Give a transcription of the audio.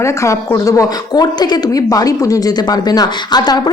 খারাপ করে দেবো, কোর্ট থেকে তুমি বাড়ি পর্যন্ত যেতে পারবে না। আর তারপরে।